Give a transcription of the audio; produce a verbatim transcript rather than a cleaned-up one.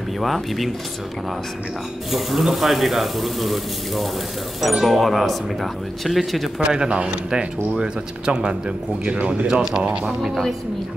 미와 비빔국수가 나왔습니다. 이거 블루떡갈비가 노릇노릇 익어가고 있어요. 햄버거가 나왔습니다. 칠리 치즈 프라이가 나오는데 조우에서 직접 만든 고기를 얹어서 합니다. 먹어보겠습니다.